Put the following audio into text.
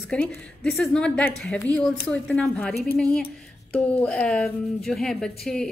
करें। This is not that heavy also, इतना भारी भी नहीं है, तो जो है बच्चे।